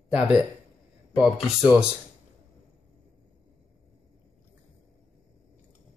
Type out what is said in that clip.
Dab it. Barbecue sauce.